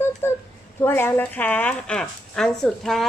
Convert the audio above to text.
ทั่วแล้วนะคะอ่ะอันสุดท้าย